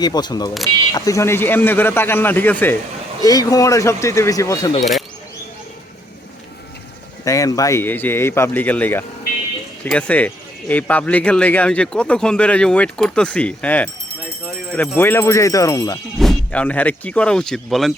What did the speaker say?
পছন্দ করে। আপনি যখন এই যে এমনি করে তাকান না, ঠিক আছে, এই ঘুমাটা সবচেয়ে বেশি পছন্দ করে। দেখেন ভাই, এই যে এই পাবলিকের লেগা, ঠিক আছে, এই পাবলিকের লেগে আমি যে কতক্ষণ ধরে যে ওয়েট করতেছি, হ্যাঁ, এটা বইলা বুঝাইতে পারুম না। এখন হ্যাঁ, কি করা উচিত বলেন?